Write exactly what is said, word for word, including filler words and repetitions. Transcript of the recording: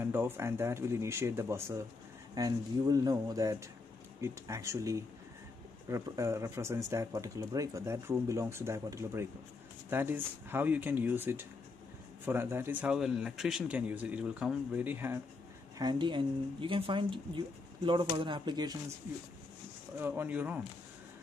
Off, and that will initiate the buzzer, and you will know that it actually rep- uh, represents that particular breaker. That room belongs to that particular breaker. That is how you can use it for uh, that is how an electrician can use it. It will come very ha- handy, and you can find you a lot of other applications you, uh, on your own.